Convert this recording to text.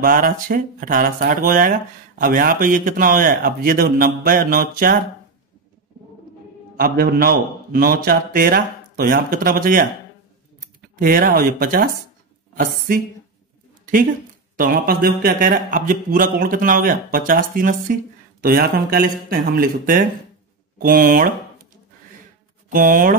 12 6 18 60 हो जाएगा। अब यहाँ पे ये कितना हो जाए, अब ये देखो 90 9 4, अब देखो 9 9 4 13, तो यहाँ पे कितना बच गया 13 और ये 50 80, ठीक है। तो हमारे पास देखो क्या कह रहा है, अब ये पूरा कोण कितना हो गया 50 3 80। तो यहाँ पे हम क्या लिख सकते हैं, हम लिख सकते हैं कोण।